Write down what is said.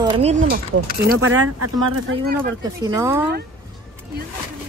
Dormir nomás, po. Y no parar a tomar desayuno porque si no.